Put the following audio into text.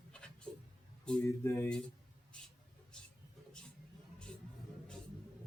По ідеї.